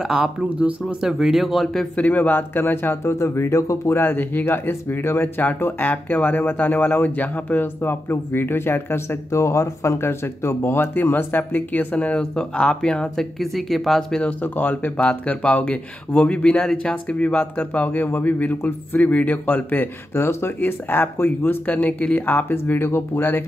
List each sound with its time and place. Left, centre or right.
0.0 s speech: centre
2.0 s speech: left
3.0 s speech: left
4.0 s speech: left
9.3 s speech: left; by 14.2 s centre
14.4 s speech: left
20.2 s speech: left
21.7 s speech: left